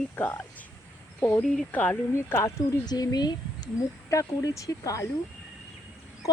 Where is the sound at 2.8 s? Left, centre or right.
Left.